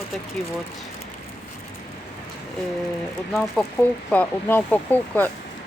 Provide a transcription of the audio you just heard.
Отакі от. Одна упаковка.